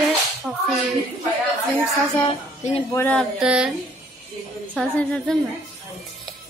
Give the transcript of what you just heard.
Coffee. Benim Sasa beni boyadı. Sasa değil mi?